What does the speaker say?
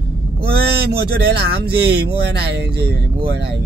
Ui, mua chỗ đấy làm gì, mua cái này gì, mua cái này.